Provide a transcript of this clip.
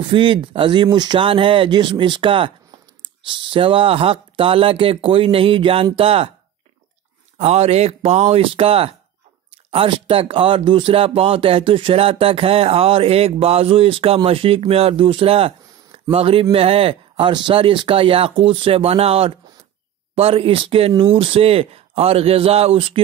मुफीद अज़ीमुश्शान है। जिस्म इसका सिवा हक ताला के कोई नहीं जानता। और एक पाँव इसका अर्श तक और दूसरा पाँव तहतुश्शरा तक है, और एक बाजू इसका मशरिक में और दूसरा मगरिब में है। और सर इसका याकूत से बना और पर इसके नूर से और ग़िज़ा उसकी।